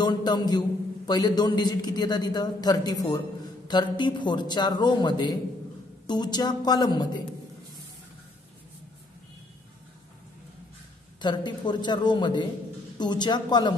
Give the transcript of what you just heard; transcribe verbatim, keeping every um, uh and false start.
दोन टर्म घेऊ. पहिले दोन डिजिट किती येतात इथं? Thirty four. Thirty फोरच्या रोमध्ये टूच्या कॉलममध्ये, थर्टी फोरच्या रोमध्ये टूच्या कॉलम.